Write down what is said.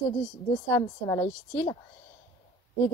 De Sam, c'est ma lifestyle. Et